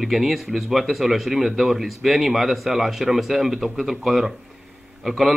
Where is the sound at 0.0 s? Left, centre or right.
Centre.